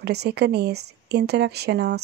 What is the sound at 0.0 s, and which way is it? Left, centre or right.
Speech, right.